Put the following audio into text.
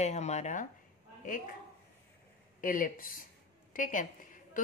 है हमारा एक एलिप्स, ठीक है। तो।